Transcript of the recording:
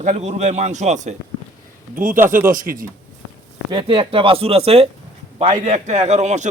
খালি গরু গায়ে মাংস আছে, দুধ আছে 10 কেজি, পেটে একটা বাছুর আছে, বাইরে একটা 11 মাসের।